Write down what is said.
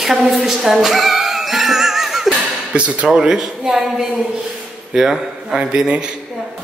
Ich habe nicht verstanden. Bist du traurig? Ja, ein wenig. Ja, ein wenig? Ja.